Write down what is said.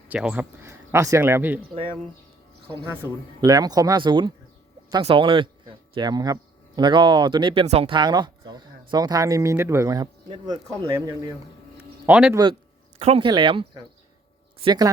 แจ๋วครับอ่ะเสียงแหลมพี่ แหลมคอม50 แหลมคอม50ทั้งสองเลย ครับ แจมครับ แล้วก็ตัวนี้เป็นสองทางเนาะ สองทาง สองทางนี่มี network ไหมครับ network คร่อมแหลมอย่างเดียว อ๋อ network คร่อมแค่แหลม ครับ เสียงกลาง